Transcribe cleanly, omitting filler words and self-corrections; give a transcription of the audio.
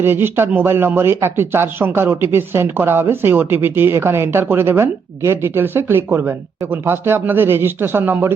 Registered mobile নম্বরে একটি 4 সংখ্যার ওটিপি সেন্ড করা হবে, সেই ওটিপিটি এখানে এন্টার করে দেবেন। গেট ডিটেলসে ক্লিক করবেন। দেখুন, ফার্স্টে আপনাদের রেজিস্ট্রেশন নম্বরটি।